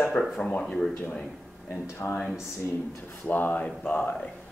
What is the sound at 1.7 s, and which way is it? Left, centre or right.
Speech, left.